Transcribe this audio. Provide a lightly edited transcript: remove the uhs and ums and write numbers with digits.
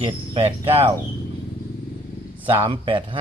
789 385